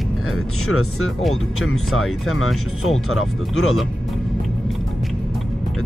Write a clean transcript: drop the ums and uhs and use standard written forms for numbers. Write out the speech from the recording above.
Evet, şurası oldukça müsait. Hemen şu sol tarafta duralım. Ve